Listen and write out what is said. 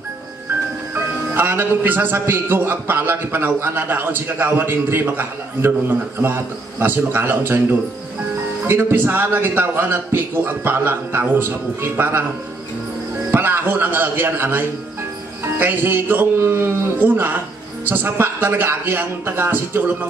Nag-umpisa sa piko ag pala, ginpanaw-an na daon si Kagawad Henry makahala hindun, basi makahala eon sa hindun. Ginumpisahan na, gintaw-an na piko ag pala ang tawo sa bukid para palahon ang aeagyan anay. Kay si kaong una, sa sapa ta nagaagi ang taga-Sitio Lumang